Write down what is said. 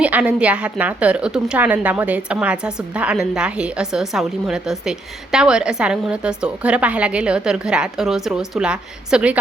आनंदी आहात ना, तर तुमच्या आनंदामध्येच माझा सुद्धा आनंद आहे, असं सावली म्हणत असते. त्यावर सारंग म्हणत असतो, खरं पाहायला गेलं तर घरात रोज रोज तुला सगळी